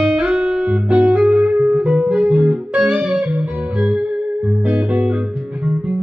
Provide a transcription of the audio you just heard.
(no speech)